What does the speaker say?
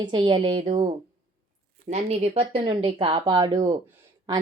చెయ్యలేదు. నన్ను విపత్తు నుండి కాపాడు.